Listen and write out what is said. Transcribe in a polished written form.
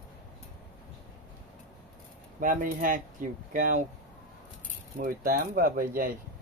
32, chiều cao 18 và bề dày.